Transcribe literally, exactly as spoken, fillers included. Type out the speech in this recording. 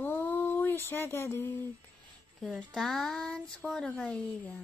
Új hegedűk, körtánc forog a jégen.